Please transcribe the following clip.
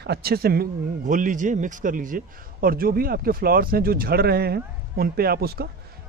अच्छे से घोल लीजिए, मिक्स कर लीजिए और जो भी आपके फ्लावर्स हैं जो झड़ रहे हैं उन पे आप उसका